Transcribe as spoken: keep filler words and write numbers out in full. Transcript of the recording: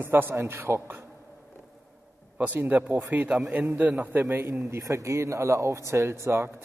Das ein Schock, was ihnen der Prophet am Ende, nachdem er ihnen die Vergehen aller aufzählt, sagt.